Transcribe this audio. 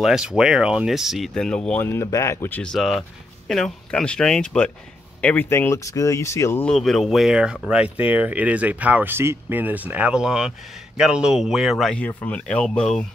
Less wear on this seat than the one in the back, which is, you know, kind of strange, but everything looks good. You see a little bit of wear right there. It is a power seat, meaning that it's an Avalon. Got a little wear right here from an elbow.